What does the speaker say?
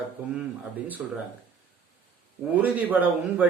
அப்படின்னு சொல்றாங்க. உறுதிபட உன்.